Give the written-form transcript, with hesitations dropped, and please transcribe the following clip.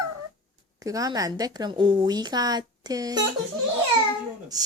그거 하면 안 돼? 그럼 오이 같은.